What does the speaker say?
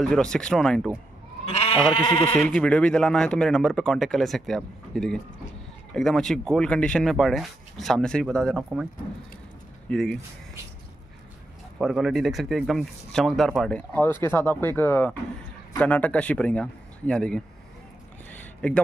06292। अगर किसी को सेल की वीडियो भी दिलाना है तो मेरे नंबर पर कांटेक्ट कर ले सकते हैं आप। ये देखिए एकदम अच्छी गोल्ड कंडीशन में पार्ट है, सामने से भी बता दे रहा हूँ आपको मैं। ये देखिए फर क्वालिटी देख सकते हैं, एकदम चमकदार पार्ट है। और उसके साथ आपको एक कर्नाटक का शिप रहेगा। यहाँ देखिए एकदम।